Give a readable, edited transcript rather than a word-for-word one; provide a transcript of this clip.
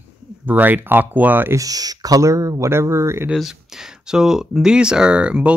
Bright aqua-ish color, whatever it is. So these are both.